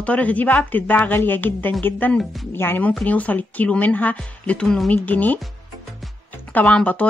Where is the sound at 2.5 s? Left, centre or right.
Left.